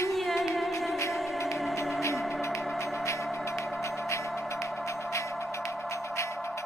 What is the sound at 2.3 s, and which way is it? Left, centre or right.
Music, left.